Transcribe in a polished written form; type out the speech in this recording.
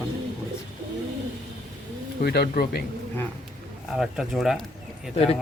Without dropping. হ্যাঁ, আর একটা জোড়া এটা।